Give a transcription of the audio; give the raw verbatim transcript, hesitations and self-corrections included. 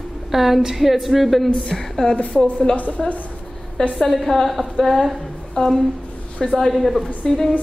And here's Rubens' uh, The Four Philosophers. There's Seneca up there um, presiding over proceedings.